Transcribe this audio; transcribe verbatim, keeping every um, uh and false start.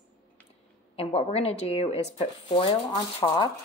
And what we're gonna do is put foil on top.